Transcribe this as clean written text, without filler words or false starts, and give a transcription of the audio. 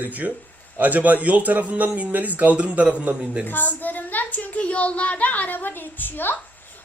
Gerekiyor? Acaba yol tarafından mı inmeliyiz, kaldırım tarafından mı inmeliyiz? Kaldırımdan, çünkü yollarda araba geçiyor.